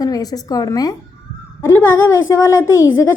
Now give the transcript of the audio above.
వేసేసుకోవడమే. గారెలు బాగా వేసే వాళ్ళైతే ఈజీగా.